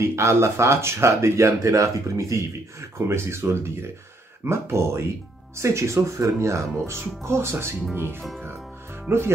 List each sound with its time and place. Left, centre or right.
0.0 s speech: right